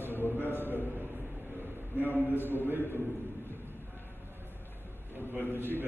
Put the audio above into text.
Să vorbească. Mi-am descoperit o părticică.